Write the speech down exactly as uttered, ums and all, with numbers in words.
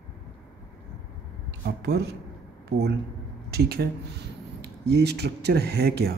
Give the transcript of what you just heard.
अपर पोल, ठीक है। ये स्ट्रक्चर है क्या?